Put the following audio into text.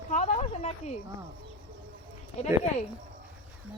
খাওয়া দাওয়া করছে নাকি? এটা কে?